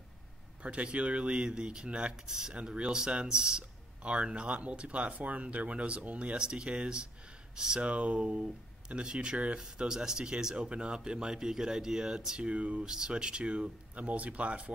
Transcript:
Particularly the Kinect and the RealSense are not multi-platform. They're Windows-only SDKs. So in the future, if those SDKs open up, it might be a good idea to switch to a multi-platform.